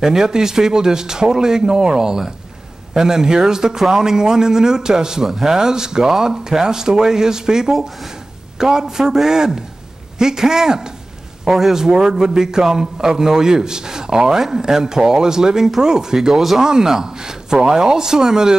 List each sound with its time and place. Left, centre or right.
0.0 s a man's voice: right
11.4 s a man's voice: centre
11.7 s a man's voice: centre